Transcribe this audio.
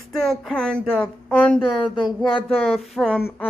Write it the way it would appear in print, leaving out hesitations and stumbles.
Still kind of under the weather from